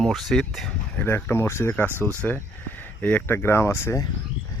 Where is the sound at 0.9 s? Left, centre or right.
Left.